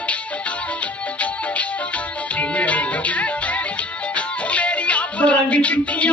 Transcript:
برنگ چٹیاں۔